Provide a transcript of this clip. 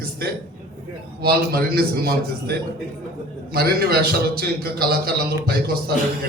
ఇస్తే వాళ్ళు మరిన్ని సినిమాలు తీస్తే మరిన్ని వేషాలు వచ్చి ఇంకా కళాకారులు అందరూ పైకి వస్తారని.